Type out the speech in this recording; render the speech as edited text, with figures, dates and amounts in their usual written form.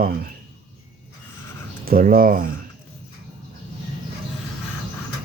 อง ตัวรอง